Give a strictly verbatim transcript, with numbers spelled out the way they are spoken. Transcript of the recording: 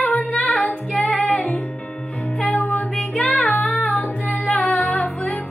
Not gay, it will be gone, the love will.